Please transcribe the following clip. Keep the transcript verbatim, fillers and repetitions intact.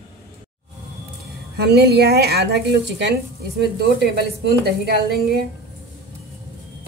हमने लिया है आधा किलो चिकन, इसमें दो टेबल स्पून दही डाल देंगे।